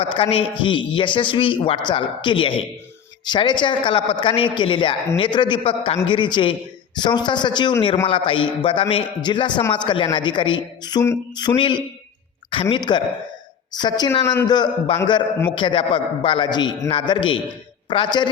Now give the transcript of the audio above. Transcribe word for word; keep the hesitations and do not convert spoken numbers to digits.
पथकाने ही यशस्वी वाटचाल केली आहे. शाळेच्या कलापथकाने केलेल्या नेत्रदीपक कामगिरीचे संस्था सचिव निर्मलाताई बदामे, जिल्हा समाज कल्याण अधिकारी सुन सुनील खामितकर, सच्चिदानंद बांगर, मुख्याध्यापक बालाजी नादरगे, प्राचार्य.